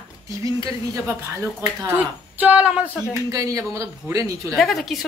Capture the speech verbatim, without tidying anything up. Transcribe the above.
Tiffin গাড়ি নিয়ে যাবা, ভালো কথা। তুই চল আমাদের সাথে। টিফিন গাড়ি নিয়ে যাবো, মতো ভরে নিয়ে চলে। দেখেছো কি?